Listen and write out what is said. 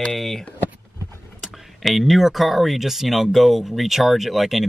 A newer car where you just, you know, go recharge it like any